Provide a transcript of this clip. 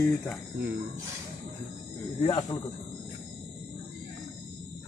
এটা আসল কথা।